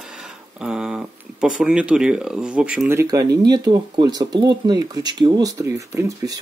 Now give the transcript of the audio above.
По фурнитуре, в общем, нареканий нету. Кольца плотные, крючки острые. В принципе, все.